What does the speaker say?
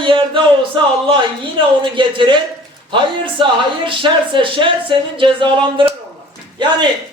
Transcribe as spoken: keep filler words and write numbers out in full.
Yerde olsa Allah yine onu getirir. Hayırsa hayır, şerse şer, seni cezalandırır Allah. Yani.